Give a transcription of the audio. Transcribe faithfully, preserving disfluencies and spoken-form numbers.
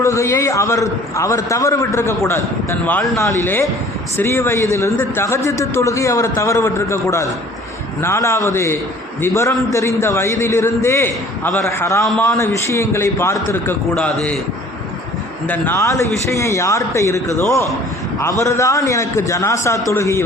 தொழுகையை அவர் அவர் தவறு விட்டிருக்கக்கூடாது. தன் வாழ்நாளிலே சிறிய வயதிலிருந்து தஹஜ்ஜத் தொழுகை அவர் தவறு விட்டிருக்கக்கூடாது. நாலாவது, விபரம் தெரிந்த வயதிலிருந்தே அவர் ஹராமான விஷயங்களை பார்த்திருக்கக்கூடாது. இந்த நாலு விஷயம் யார்கிட்ட இருக்குதோ அவர்தான் எனக்கு ஜனாசா தொழுகை.